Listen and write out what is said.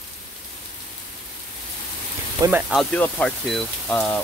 Wait a minute, I'll do a part 2.